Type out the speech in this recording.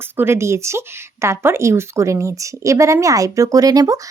করে দিয়েছি, তারপর ইউজ করে নিয়েছি। এবার আমি আইব্রো করে নেব।